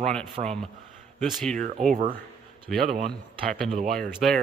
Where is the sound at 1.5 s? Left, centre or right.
Right.